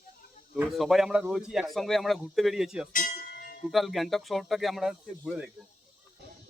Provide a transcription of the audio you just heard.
তো সবাই আমরা রয়েছি একসঙ্গে, আমরা ঘুরতে বেরিয়েছি আজকে। টোটাল গ্যাংটক শহরটাকে আমরা আজকে ঘুরে দেখবো।